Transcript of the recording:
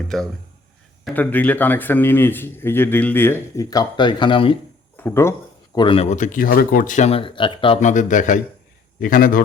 নিতে হবে। একটা ড্রিলে কানেকশান নিয়ে নিয়েছি। এই যে ড্রিল দিয়ে এই কাপটা এখানে আমি ফুটো করে নেব। তো কীভাবে করছি আমি একটা আপনাদের দেখাই। এখানে ধরুন।